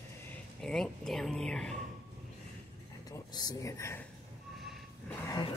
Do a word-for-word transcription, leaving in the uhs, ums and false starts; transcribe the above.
It ain't down there. I don't see it.